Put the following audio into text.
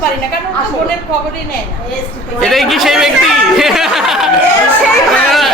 পারি না, কারণ ও তো বোনের খবরই নেয় না। এটাই কি সেই ব্যক্তি?